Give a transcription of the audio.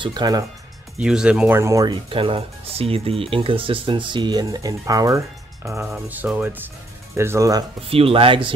To kind of use it more and more, you kind of see the inconsistency in power. So there's a few lags.